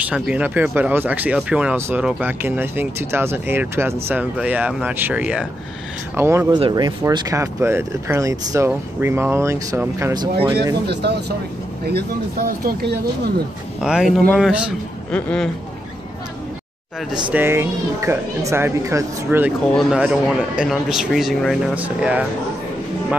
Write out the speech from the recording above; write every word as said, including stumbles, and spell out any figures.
Time being up here, but I was actually up here when I was little, back in I think two thousand eight or two thousand seven, but yeah, I'm not sure yet. I want to go to the Rainforest Cafe, but apparently it's still remodeling, so I'm kind of disappointed. Ahí es donde estaba, sorry. Ahí es donde estabas tú aquella vez, Manuel. Ay, no mames. Mm-mm. Decided to stay inside because it's really cold and I don't want to, and I'm just freezing right now, so yeah. My